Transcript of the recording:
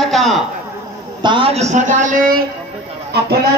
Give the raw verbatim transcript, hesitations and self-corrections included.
का ताज सजा ले अपना।